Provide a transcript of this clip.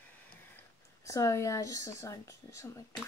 So yeah, I just decided to do something different.